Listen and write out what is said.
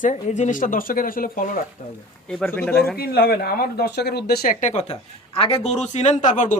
এই জিনিসটা দর্শকের আসলে ফলো রাখতে হবে। এবার শুধু গরু কিনলে হবে না। আমার দর্শকের উদ্দেশ্যে একটাই কথা, আগে গরু চিনেন তারপর গরু।